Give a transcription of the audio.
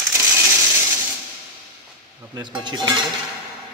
आपने इसको अच्छी तरह से।